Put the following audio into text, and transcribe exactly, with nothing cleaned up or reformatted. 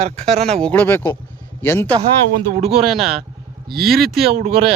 ಸರ್ಕಾರನ ಹೊಗಳಬೇಕು. ಎಂತಹ ಒಂದು ಉಡುಗೊರೆನ, ಈ ರೀತಿಯ ಉಡುಗೊರೆ.